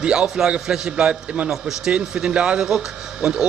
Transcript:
Die Auflagefläche bleibt immer noch bestehen für den Ladedruck und